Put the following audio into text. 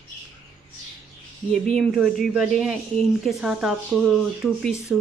ये भी एम्ब्रॉयडरी वाले हैं। इनके साथ आपको 2 पीस।